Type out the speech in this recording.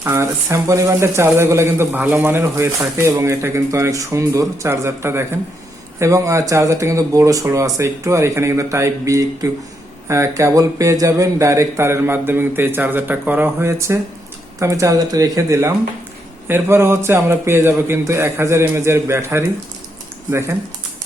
আর Symphony ব্র্যান্ডের চার্জারগুলো কিন্তু ভালো মানের হয়ে থাকে এবং এটা কিন্তু অনেক সুন্দর চার্জারটা দেখেন। এবং চার্জারটা কিন্তু বড় সড়ো আছে একটু। আর এখানে কিন্তু টাইপ বি একটু কেবল পেয়ে যাবেন, ডাইরেক্ট তারের মাধ্যমে কিন্তু এই চার্জারটা করা হয়েছে। তো আমি চার্জারটা রেখে দিলাম। এরপরে হচ্ছে আমরা পেয়ে যাব কিন্তু 1000 এমএএইচ এর ব্যাটারি দেখেন।